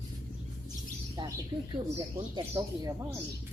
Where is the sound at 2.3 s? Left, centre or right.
Centre.